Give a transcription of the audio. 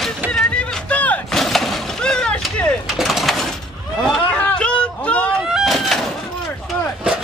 This shit ain't even stuck. Look at that shit. One more, stuck.